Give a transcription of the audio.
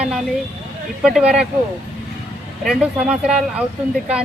అని ఇప్పటి వరకు 2 సంవత్సరాలు అవుతుంది. కానీ.